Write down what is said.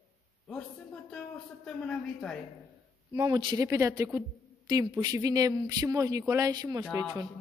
Ori sâmbătă, ori săptămâna viitoare. Mamă, ce repede a trecut timpul și vine și Moș Nicolae și Moș Crăciun.